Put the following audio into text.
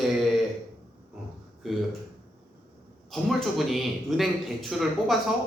그 건물주분이 은행 대출을 뽑아서